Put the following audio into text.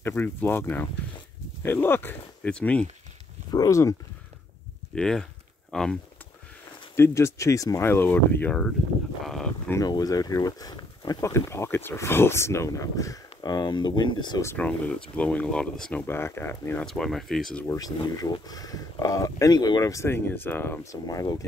Every vlog now. Hey, look, it's me, frozen. Yeah, did just chase Milo out of the yard. Bruno was out here with, my fucking pockets are full of snow now. The wind is so strong that it's blowing a lot of the snow back at me. That's why my face is worse than usual. Anyway, what I was saying is, so Milo came.